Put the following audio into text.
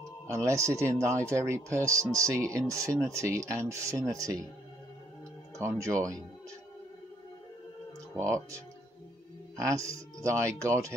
Unless it in thy very person see infinity and finity conjoined. What? Hath thy Godhead